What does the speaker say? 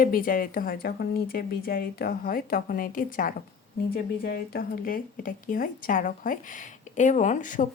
বিজারিত হয়, যখন নিজে বিজারিত হয় তখন এটি জারক, নিজে বিজারিত হলে এটা কি হয়? জারক হয়। এবং